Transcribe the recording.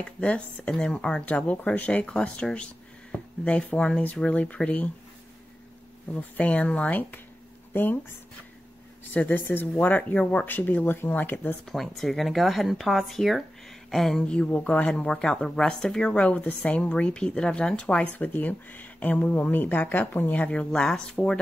This, and then our double crochet clusters, they form these really pretty little fan-like things. So this is what your work should be looking like at this point. So you're going to go ahead and pause here, and you will go ahead and work out the rest of your row with the same repeat that I've done twice with you. And we will meet back up when you have your last four.